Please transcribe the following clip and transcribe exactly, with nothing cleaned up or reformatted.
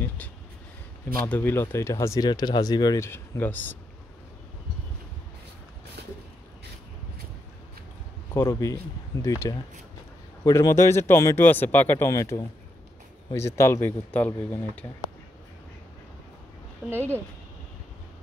এই মাধবীলতা, এটা হাজিরহাটের হাজিবাড়ির গাছ। করবি দুইটা, ওইটার মধ্যে ওই যে টমেটো আছে, পাকা টমেটো, ওই যে তাল বেগুন, তাল বেগুন এটা।